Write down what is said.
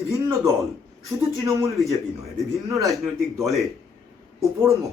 বিভিন্ন দল, শুধু তৃণমূল বিজেপি নয়, বিভিন্ন রাজনৈতিক দলের উপর।